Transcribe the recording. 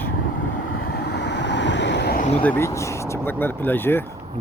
Nude Beach, Çıplaklar Plajı.